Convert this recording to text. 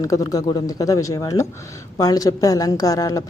కనకదుర్గ గుడి ఉంది కదా విజయవాడలో, వాళ్ళు చెప్పే అలంకారాల.